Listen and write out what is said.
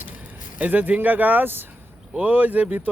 এই যে ঝিঙ্গা গাছ, ওই যে ভিতর।